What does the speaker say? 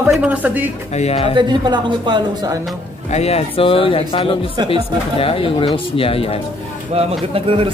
Bye mga sadik. Ayan. Pwede niyo pala akong i-follow sa ano. Ayan, so yan, follow niyo sa Facebook niya, yung reels niya, ayan. Nagre-reels.